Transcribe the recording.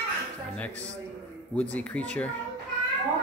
Our next woodsy creature.